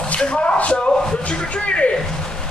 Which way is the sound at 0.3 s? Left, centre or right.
Left.